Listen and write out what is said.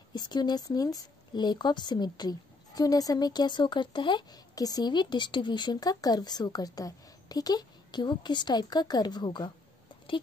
Skewness means lack of symmetry. Skewness हमें क्या show करता है? किसी भी डिस्ट्रीब्यूशन का कर्व शो करता है, ठीक है, कि वो किस टाइप का कर्व होगा, ठीक।